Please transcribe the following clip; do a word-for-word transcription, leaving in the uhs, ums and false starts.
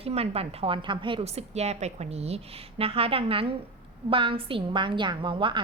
ที่มันบั่นทอนทำให้รู้สึกแย่ไปกว่านี้นะคะ ดังนั้นบางสิ่งบางอย่างมองว่า